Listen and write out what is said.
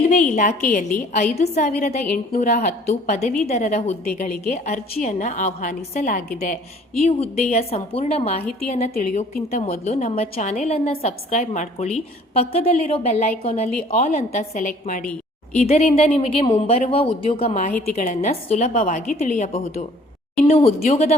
Railway ಇಲಾಖೆಯಲ್ಲಿ 5810 ಪದವೀಧರರ ಹುದ್ದೆಗಳಿಗೆ ಅರ್ಜಿಯನ್ನು ಆಹ್ವಾನಿಸಲಾಗಿದೆ. ಈ ಹುದ್ದೆಯ ಸಂಪೂರ್ಣ ಮಾಹಿತಿಯನ್ನು ತಿಳಿಯೋಕ್ಕಿಂತ ಮೊದಲು ನಮ್ಮ ಚಾನೆಲನ್ನು ಸಬ್ಸ್ಕ್ರೈಬ್ ಮಾಡ್ಕೊಳ್ಳಿ. ಪಕ್ಕದಲ್ಲಿರೋ ಬೆಲ್ ಐಕಾನಲ್ಲಿ ಆಲ್ ಅಂತ ಸೆಲೆಕ್ಟ್ ಮಾಡಿ. ಇದರಿಂದ ನಿಮಗೆ ಮುಂಬರುವ ಉದ್ಯೋಗ ಮಾಹಿತಿಗಳನ್ನು ಸುಲಭವಾಗಿ ತಿಳಿಯಬಹುದು. ಇನ್ನು ಉದ್ಯೋಗದ